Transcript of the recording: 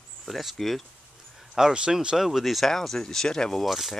So that's good. I would assume so with these houses, it should have a water tap.